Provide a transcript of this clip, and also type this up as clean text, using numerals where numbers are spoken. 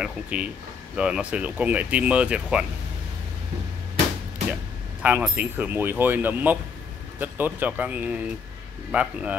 Không khí. Rồi nó sử dụng công nghệ timer diệt khuẩn. Than hoạt tính khử mùi hôi nấm mốc, rất tốt cho các bác.